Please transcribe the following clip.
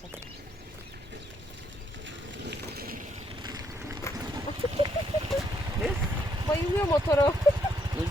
Bayılıyor motora.